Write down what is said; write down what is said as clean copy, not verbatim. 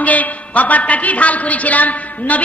কপাটটা কি ঢাল করেছিলাম। নবী।